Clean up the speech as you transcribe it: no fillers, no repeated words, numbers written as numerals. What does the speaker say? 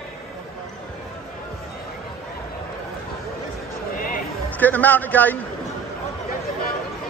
Let's get the mount again.